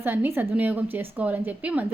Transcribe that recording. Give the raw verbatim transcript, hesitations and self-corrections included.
సద్వినియోగం చేసుకోవాలని చెప్పి మంత్రి.